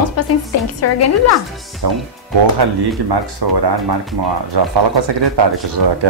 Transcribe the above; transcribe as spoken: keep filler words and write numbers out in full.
Os pacientes têm que se organizar. Então, corra, ligue, marque seu horário, marque uma... Já fala com a secretária que já quer.